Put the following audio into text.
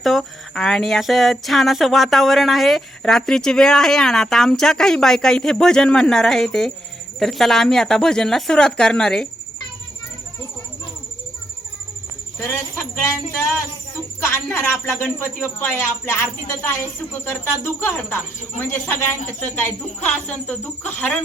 तो आणि असं छान असं वातावरण आहे, रात्रीची वेळ आहे आणि आता आमच्या काही बायका इथे भजन म्हणणार आहे ते. तर चला, आम्ही आता भजनला सुरुवात करणार आहे. तर सगळ्यांचा सुख आणणारा आपला गणपती बाप्पा आहे. आपल्या आरतीतच आहे, सुख करता दुःख हरता. म्हणजे सगळ्यांचं काय दुःख असेल तर दुःख हरण.